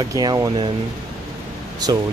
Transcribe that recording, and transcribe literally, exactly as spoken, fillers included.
A gallon in, so.